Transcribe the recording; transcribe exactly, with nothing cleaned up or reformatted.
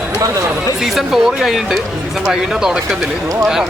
Season four കഴിഞ്ഞിട്ട് season ഫൈവിന്റെ തുടക്കത്തിൽ ഞാൻ.